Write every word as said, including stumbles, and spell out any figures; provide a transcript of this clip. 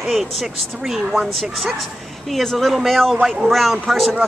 Eight six three one six six. He is a little male, white and brown Parson Russell.